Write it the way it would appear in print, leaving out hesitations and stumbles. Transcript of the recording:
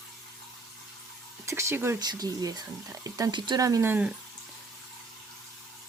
특식을 주기 위해서입니다. 일단 귀뚜라미는.